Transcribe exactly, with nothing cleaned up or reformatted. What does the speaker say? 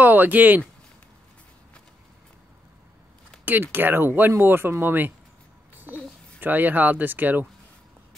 Oh, again. Good girl. One more for Mummy. Try your hardest, girl.